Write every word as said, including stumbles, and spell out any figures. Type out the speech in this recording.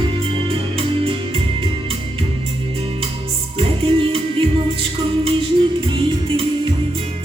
Сплетені віночком ніжні квіти.